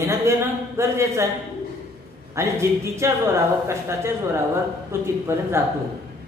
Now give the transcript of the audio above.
मेहनत घेणं गरजेचं आहे आणि जिद्दीच्या जोरावर, कष्टाच्या जोरावर तो तिथपर्यंत जातो.